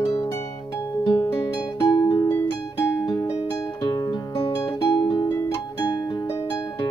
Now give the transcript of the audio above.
(no speech)